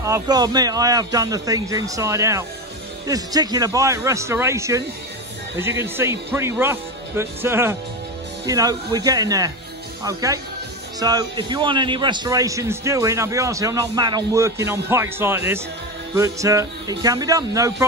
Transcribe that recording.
I've got to admit, I have done the things inside out. This particular bike restoration, as you can see, pretty rough, but you know, we're getting there. Okay, so if you want any restorations doing, I'll be honest with you, I'm not mad on working on bikes like this, but it can be done, no problem.